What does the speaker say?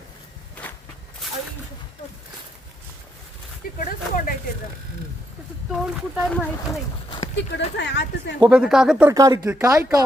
आई शपथ. तिकडच तोंड आहे त्याचं. त्याचं तोंड कुठं आहे माहित नाही. तिकडच आहे, आतच आहे. पोप्याचे कागद तर काढ की काय का.